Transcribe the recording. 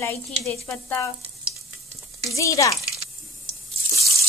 इलायची, तेजपत्ता, जीरा।